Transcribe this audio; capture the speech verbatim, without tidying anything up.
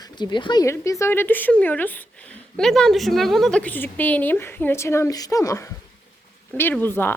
Gibi. Hayır, biz öyle düşünmüyoruz. Neden düşünmüyorum? Ona da küçücük değineyim. Yine çenem düştü ama. Bir buzağı.